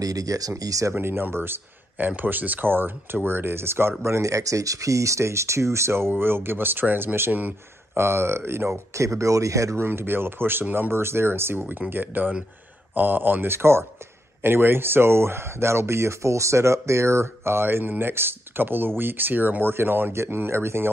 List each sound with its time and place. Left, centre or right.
0.0 s speech: right
0.9 s speech: right
4.0 s speech: right
8.0 s speech: right
9.8 s speech: right